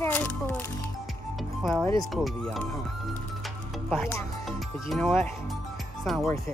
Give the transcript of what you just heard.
Very foolish. Well, it is cool to be young, huh? But you know what? It's not worth it.